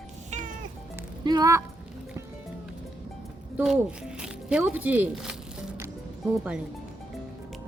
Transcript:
일로 와. 너 배고프지? 먹어 빨리.